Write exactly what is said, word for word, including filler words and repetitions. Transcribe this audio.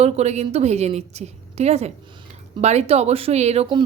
করে কিন্তু ভেজে নিচ্ছি, ঠিক আছে? বাড়িতে অবশ্যই এরকম।